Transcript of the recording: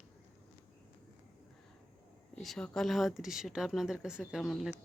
এই সকাল হওয়ার দৃশ্যটা আপনাদের কাছে কেমন লাগছে?